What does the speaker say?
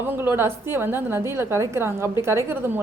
அவங்களோட அஸ்தியை வந்து அந்த நதியில் கரைக்கிறாங்க. அப்படி கரைக்கிறது.